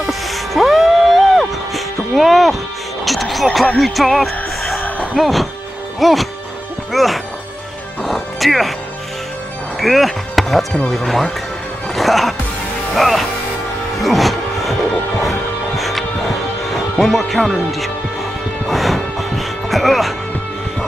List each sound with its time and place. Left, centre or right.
0.0 s music: centre
4.8 s a sound: left
5.1 s speech: centre
8.0 s music: centre
9.8 s speech: centre
11.9 s music: centre
12.9 s speech: centre
13.9 s music: centre
17.0 s speech: centre
18.7 s music: centre